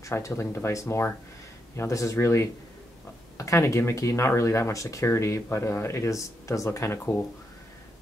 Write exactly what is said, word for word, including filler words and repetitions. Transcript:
Try tilting the device more. You know, this is really a kind of gimmicky, not really that much security, but uh, it is does look kind of cool.